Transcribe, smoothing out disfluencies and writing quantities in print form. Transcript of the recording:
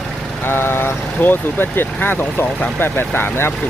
โทร 0875223883 นะครับ